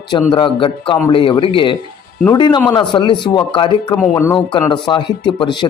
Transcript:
ಚಂದ್ರ ಘಟ್ಕಾಂಬ್ಳೆಯವರಿಗೆ ನುಡಿನಮನ ಸಲ್ಲಿಸುವ ಕಾರ್ಯಕ್ರಮವನ್ನು ಕನ್ನಡ ಸಾಹಿತ್ಯ ಪರಿಷತ್.